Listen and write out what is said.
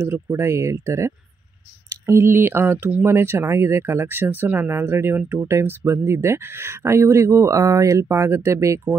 ಕೂಡ ಹೇಳ್ತಾರೆ. ಇಲ್ಲಿ ತುಂಬಾ ಚೆನ್ನಾಗಿದೆ ಕಲೆಕ್ಷನ್ಸು. ನಾನು ಆಲ್ರೆಡಿ ಒಂದು 2 ಟೈಮ್ಸ್ ಬಂದಿದ್ದೆ. ಇವರಿಗೂ ಎಲ್ಪ್ ಆಗುತ್ತೆ ಬೇಕು.